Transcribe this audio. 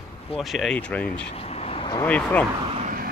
What's your age range? And where are you from?